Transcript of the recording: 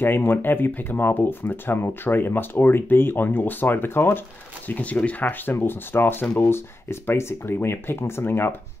Game, whenever you pick a marble from the terminal tray, it must already be on your side of the card. So you can see you've got these hash symbols and star symbols. It's basically when you're picking something up,